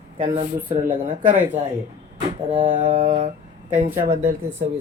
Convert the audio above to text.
त्यांना दुसरं लग्न करायचं आहे. तर त्यांच्याबद्दल ते सविस्तर.